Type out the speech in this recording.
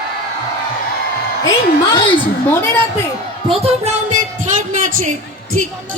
এই ম্যাচ মনে রাখবে, প্রথম রাউন্ডের থার্ড ম্যাচে ঠিক।